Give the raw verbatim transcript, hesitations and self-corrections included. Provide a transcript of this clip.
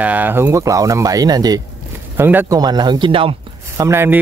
À, hướng quốc lộ năm bảy nè anh chị. Hướng đất của mình là hướng chính đông. Hôm nay em đi.